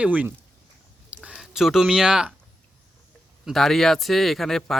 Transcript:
Win. ছোট মিয়া দাঁড়িয়ে আছে এখানে।